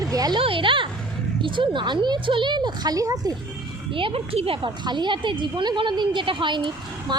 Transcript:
গেল এরা কিছু না নিয়ে চলে এলো খালি হাতে। এ আবার কী ব্যাপার, খালি হাতে জীবনে কোনো দিন যেটা হয়নি। মা।